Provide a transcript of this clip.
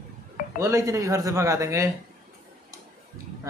बोल रही थी ना कि घर से भगा देंगे।